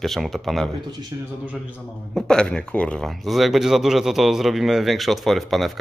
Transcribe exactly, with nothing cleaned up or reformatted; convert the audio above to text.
Mu te panewki. Lepiej to ciśnienie za duże niż za małe. No pewnie, kurwa. To jak będzie za duże, to to zrobimy większe otwory w panewkach.